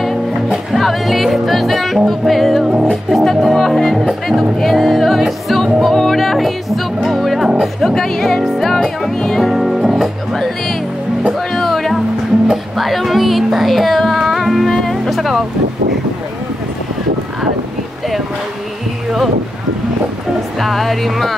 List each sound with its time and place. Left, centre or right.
0.5 s music: centre
2.7 s music: centre
3.1 s music: centre
20.5 s music: centre